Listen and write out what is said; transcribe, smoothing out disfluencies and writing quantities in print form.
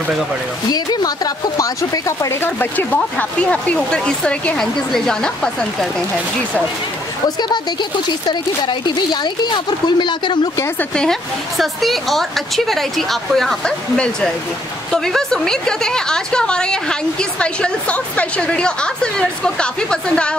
रुपये का पड़ेगा। ये भी मात्र आपको 5 रुपए का पड़ेगा और बच्चे बहुत हैप्पी हैप्पी होकर इस तरह के हैंकीज ले जाना पसंद करते हैं। जी सर। उसके बाद देखिए कुछ इस तरह की वैरायटी भी, यानी कि यहाँ पर कुल मिलाकर हम लोग कह सकते हैं सस्ती और अच्छी वैरायटी आपको यहाँ पर मिल जाएगी। तो व्यूअर्स उम्मीद करते हैं आज का हमारा ये hanky special sock special video आप सभी व्यूअर्स को काफी पसंद आया।